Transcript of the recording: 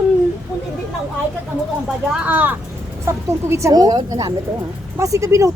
Kung hindi na ay kag amo to ang baya, ah. Sabton ko gid sa mo. Oo, nanami to, ha. Basi ka.